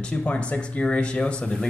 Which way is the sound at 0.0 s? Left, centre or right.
Left.